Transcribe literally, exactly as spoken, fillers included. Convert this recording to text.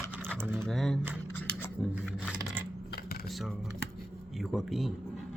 오늘은 음, 벌써 유겁이.